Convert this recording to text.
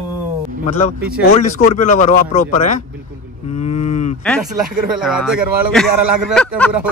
मतलब old Scorpio lover हो आप प्रॉपर हैं? बिल्कुल बिल्कुल। 10 लाख रुपए लगा दिए घर वालों को, 11 लाख रुपए पूरा।